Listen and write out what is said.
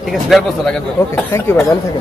ঠিক আছে, 1.5 বছর আগে। ওকে, thank you ভাই, ভালো থাকেন।